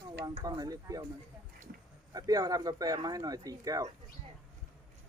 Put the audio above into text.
เอาวางกล้องหน่อยเรียกเปรี้ยวหน่อย ให้เปรี้ยวทำกาแฟมาให้หน่อย4 แก้ว